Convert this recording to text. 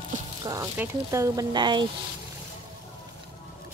Còn cây thứ tư bên đây.